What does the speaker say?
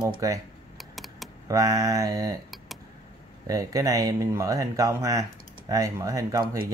Ok. Và để cái này mình mở thành công ha. Đây, mở thành công thì.